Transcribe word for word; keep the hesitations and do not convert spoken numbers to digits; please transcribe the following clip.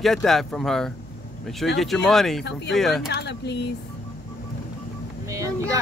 Get that from her. Make sure you get your money from Fia. One dollar, please. Man, you got.